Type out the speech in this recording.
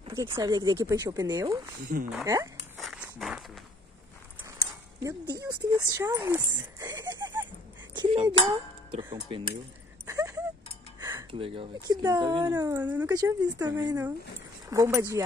Por que que serve daqui? Daqui pra encher o pneu? É? Meu Deus, tem as chaves. Que legal. Trocar um pneu. Que legal, velho. Que da hora, mano. Eu nunca tinha visto também, não. Bomba de